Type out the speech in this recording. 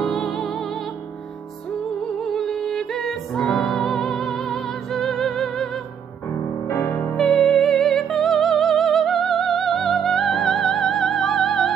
Sous les des sages.